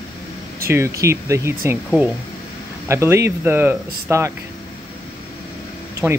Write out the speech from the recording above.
to keep the heatsink cool. I believe the stock 20.